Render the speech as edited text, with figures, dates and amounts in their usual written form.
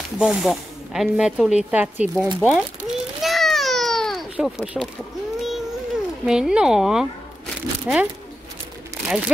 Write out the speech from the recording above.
بونبون عماتو les tatis bonbon. شوفوا شوفوا، mais non، ها.